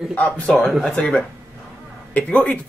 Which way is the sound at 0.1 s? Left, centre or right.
Centre.